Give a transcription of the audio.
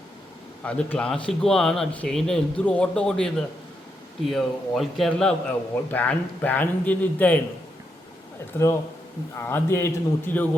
അത് ക്ലാസിക്കുമാണ്. അത് ഷെയ്ന് എന്തൊരു ഓട്ടം ഓടിയത്. ഈ all Kerala, pan Indian ഹിറ്റായിരുന്നു. എത്രയോ ആദ്യമായിട്ട് 120.